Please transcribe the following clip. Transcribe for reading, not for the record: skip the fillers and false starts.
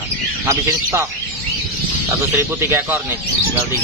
Ngabisin stok. 100.000 3 ekor nih, tinggal 3.